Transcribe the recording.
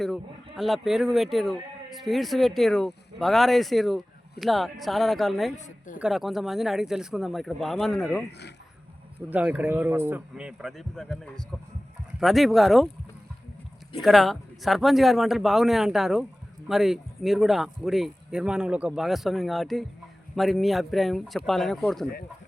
అలా పెరుగు పెట్టిర్రు, స్వీట్స్ పెట్టిర్రు, బగారా వేసిర్రు, ఇట్లా చాలా రకాలు ఉన్నాయి. ఇక్కడ కొంతమందిని అడిగి తెలుసుకుందాం. మరి ఇక్కడ బాగా మంది ఉన్నారు, చూద్దాం ఇక్కడ ఎవరు. మీ ప్రదీప్ దగ్గరనే తీసుకో. ప్రదీప్ గారు, ఇక్కడ సర్పంచ్ గారి వంటలు బాగున్నాయి అంటారు. మరి మీరు కూడా గుడి నిర్మాణంలో ఒక భాగస్వామ్యం కాబట్టి మరి మీ అభిప్రాయం చెప్పాలని కోరుతున్నాం.